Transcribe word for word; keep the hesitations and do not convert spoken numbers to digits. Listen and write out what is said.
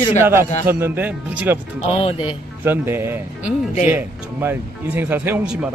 신화가 갖다가. 붙었는데 무지가 붙은 거야. 어, 네. 그런데 이게 음, 네. 정말 인생사 새옹지마라.